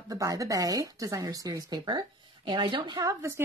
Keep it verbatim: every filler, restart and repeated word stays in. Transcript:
The By the Bay Designer Series paper. And I don't have the